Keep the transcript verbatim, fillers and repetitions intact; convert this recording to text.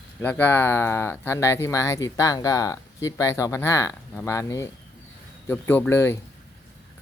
แล้วก็ ท่านใดที่มาให้ติดตั้งก็คิดไป สองพันห้าร้อย ประมาณนี้ จบๆเลย